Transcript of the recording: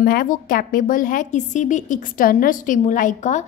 है वो कैपेबल है किसी भी एक्सटर्नल स्टिमुलाई का।